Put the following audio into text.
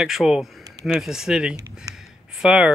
Actual Memphis City fire.